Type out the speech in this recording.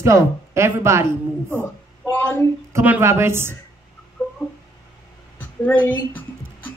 Go. Everybody move. 1. Come on, Roberts. 2, 3.